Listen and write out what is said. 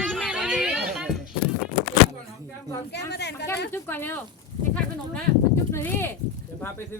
แก้มมาแดน แก้มมาจุ๊บก่อนเร็วจะค่าขนมแล้วมาจุ๊บหน่อยดิ เดี๋ยวพาไปเซ